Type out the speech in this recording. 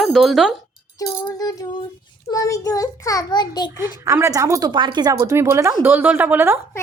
দোল দোল। আমি দোল খাবো দেখুন। আমরা যাবো তো, পার্কে যাবো, তুমি বলে দাও দোল দোলটা বলে দাও।